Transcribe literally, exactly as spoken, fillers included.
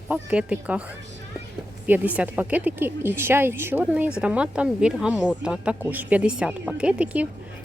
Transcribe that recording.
Пакетиках. п'ятдесят пакетиків і чай чорний з ароматом бергамота. Також п'ятдесят пакетиків.